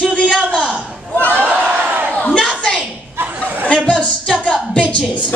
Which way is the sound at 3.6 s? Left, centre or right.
Left.